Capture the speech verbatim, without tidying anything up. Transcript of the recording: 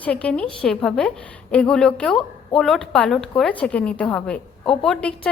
ছেঁকে নিই সেভাবে এগুলোকেও ওলট পালট করে ছেঁকে নিতে হবে। ওপর দিকটা।